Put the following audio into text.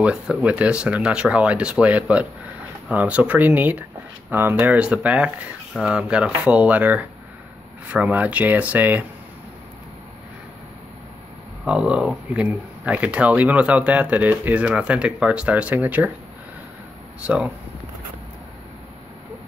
With this, and I'm not sure how I display it, but so pretty neat. There is the back. Got a full letter from JSA. Although I could tell even without that that it is an authentic Bart Starr signature. So.